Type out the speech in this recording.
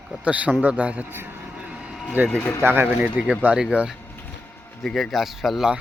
কত সুন্দর দেখা যাচ্ছে। যেদিকে তাকাবেন এদিকে বাড়িঘর, এদিকে গাছপালা।